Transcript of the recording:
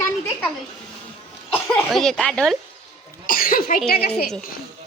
ওই যে কাডল। ফাইটা গেছে।